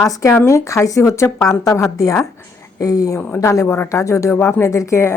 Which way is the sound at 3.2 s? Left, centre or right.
Left.